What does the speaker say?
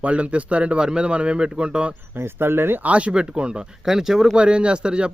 వాళ్ళు ఎంత ఇస్తారంటే వారి మీద మనం ఏం పెట్టుకుంటాం, ఇస్తాడులే అని ఆశ పెట్టుకుంటాం. కానీ చివరికి వారు ఏం చేస్తారు?